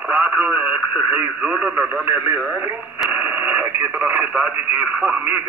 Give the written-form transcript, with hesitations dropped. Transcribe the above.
4 X-Ray Zulu, meu nome é Leandro, aqui pela cidade de Formiga.